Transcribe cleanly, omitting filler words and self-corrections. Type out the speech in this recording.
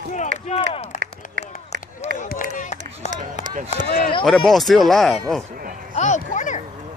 Oh, that ball's still alive. Oh. Oh, corner.